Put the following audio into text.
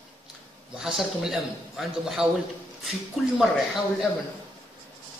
محاصرتهم الأمن وعند محاولة في كل مرة يحاول الأمن.